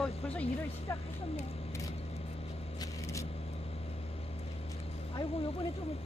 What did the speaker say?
벌써 일을 시작하셨네. 아이고, 요번에 좀.